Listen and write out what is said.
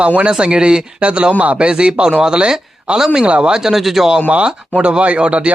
ဝန်နဲ့ဆိုင်ကယ်တွေလက်တလုံးမှာဘယ်ဈေးပေါက်တော့သလဲ။အားလုံးမင်္ဂလာပါ။ကျွန်တော်ကြော်ကြော်အောင်ပါ။ Motorbike Order.